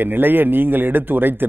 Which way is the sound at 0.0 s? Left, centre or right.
Right.